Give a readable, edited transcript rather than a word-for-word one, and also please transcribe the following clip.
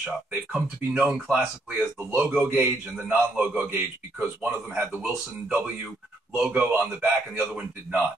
Shop. They've come to be known classically as the logo gauge and the non-logo gauge because one of them had the Wilson W logo on the back and the other one did not.